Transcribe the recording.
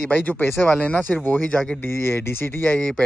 भाई जो पैसे वाले हैं ना, सिर्फ वो ही जाके DCT या ये।